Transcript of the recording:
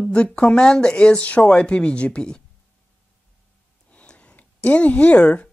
The command is show IP BGP. In here,